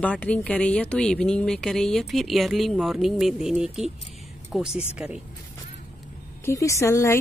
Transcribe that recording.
Watering करें, या तो इवनिंग में करें या फिर अर्ली मॉर्निंग में देने की कोशिश करें, क्योंकि सनलाइट।